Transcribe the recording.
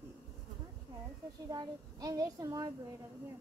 Okay, so she's already, and there's some more brood over here.